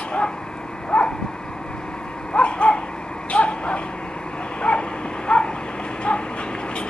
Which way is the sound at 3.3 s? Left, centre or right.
Left.